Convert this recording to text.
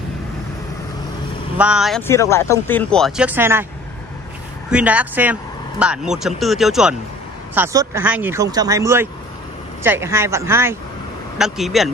Và em xin đọc lại thông tin của chiếc xe này. Hyundai Accent bản 1.4 tiêu chuẩn, sản xuất 2020, chạy 2,2 vạn, đăng ký biển.